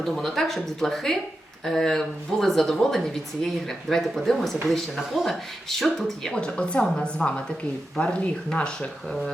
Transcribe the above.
Продумано так, щоб дітлахи були задоволені від цієї гри. Давайте подивимося ближче на поле, що тут є. Отже, оце у нас з вами такий барліг наших.